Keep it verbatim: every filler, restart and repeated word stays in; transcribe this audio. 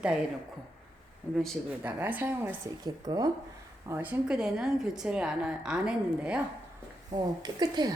다 해놓고 이런 식으로다가 사용할 수 있게끔 어, 싱크대는 교체를 안, 안 했는데요. 어, 깨끗해요.